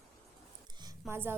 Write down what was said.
माझा.